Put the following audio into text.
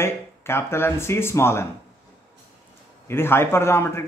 Capital N C small n. ఇది hyper geometric.